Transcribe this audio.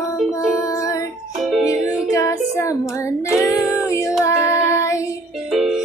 More. You got someone new you like.